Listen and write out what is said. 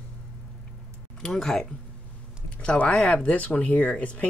Okay, so I have this one here. It's pink.